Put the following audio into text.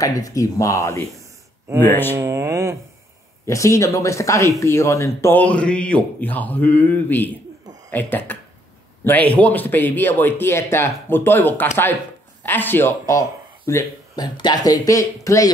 teki maali myös. Ja siinä mun mielestä Kari Piironen torju ihan hyvin. Että, no ei huomista peliä vielä voi tietää, mutta toivonkaan sai Ässi on tästä play.